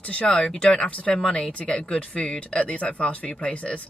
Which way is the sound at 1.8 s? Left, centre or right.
Left.